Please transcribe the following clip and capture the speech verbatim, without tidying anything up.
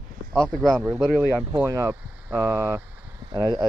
Off the ground, where literally I'm pulling up, uh, and I, I